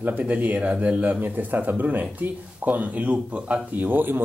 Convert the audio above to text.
La pedaliera della mia testata Brunetti con il loop attivo in modo